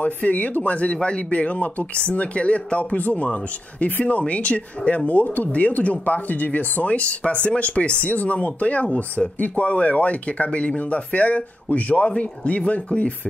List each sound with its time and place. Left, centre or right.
0.0 s speech: left